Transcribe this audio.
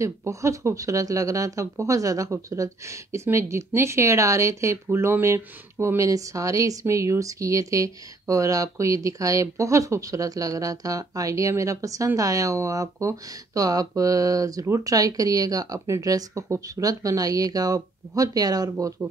बहुत खूबसूरत लग रहा था, बहुत ज़्यादा खूबसूरत। इसमें जितने शेड आ रहे थे फूलों में वो मैंने सारे इसमें यूज़ किए थे और आपको ये दिखाए, बहुत खूबसूरत लग रहा था। आइडिया मेरा पसंद आया हो आपको तो आप ज़रूर ट्राई करिएगा, अपने ड्रेस को खूबसूरत बनाइएगा। बहुत प्यारा और बहुत।